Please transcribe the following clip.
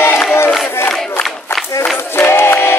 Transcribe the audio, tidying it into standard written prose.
Eso.